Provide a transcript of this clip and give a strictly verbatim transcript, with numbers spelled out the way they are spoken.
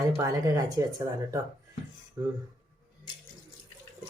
ഞാൻ പാലൊക്കെ കാച്ചി വെച്ചതാണ് കേട്ടോ. ഉം.